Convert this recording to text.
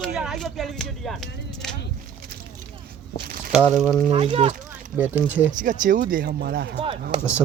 Star વનની best batting છે. ચેવું દે હમારા.